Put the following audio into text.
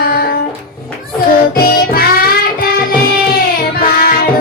స్తుతి పాటలే.